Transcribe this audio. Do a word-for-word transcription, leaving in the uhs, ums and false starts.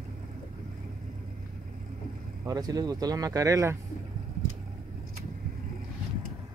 Ahora sí les gustó la macarela.